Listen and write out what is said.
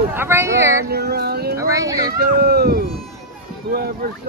I'm right here. Round and round and I'm right here. Go. Whoever.